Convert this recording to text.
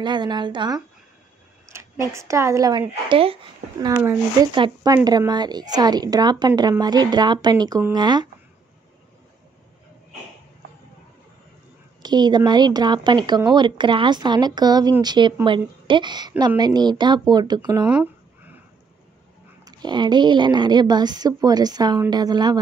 அதனால தான். நெக்ஸ்ட்டு அதில் வந்துட்டு நான் வந்து கட் பண்ணுற மாதிரி, சாரி, ட்ரா பண்ணுற மாதிரி ட்ரா பண்ணிக்கோங்க. ஓகே, இதை மாதிரி ட்ரா பண்ணிக்கோங்க. ஒரு கிராஸான கர்விங் ஷேப் வந்துட்டு நம்ம நீட்டாக போட்டுக்கணும். இடையில நிறைய பஸ்ஸு போகிற சவுண்டு அதெல்லாம்.